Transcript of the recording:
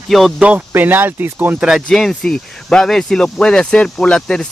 Dos penaltis contra Jensi. Va a ver si lo puede hacer por la tercera.